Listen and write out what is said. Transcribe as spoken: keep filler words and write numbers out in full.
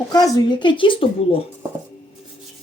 Показую, яке тісто було.